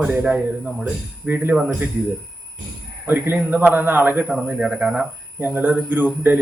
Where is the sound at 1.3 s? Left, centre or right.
Right.